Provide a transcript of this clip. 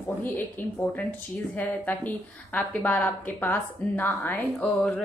वही एक इम्पोर्टेंट चीज़ है ताकि आपके बाल आपके पास ना आए। और।